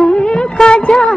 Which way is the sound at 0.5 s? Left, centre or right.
Centre.